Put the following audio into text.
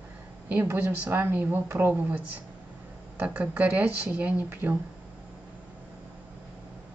И будем с вами его пробовать, так как горячий я не пью.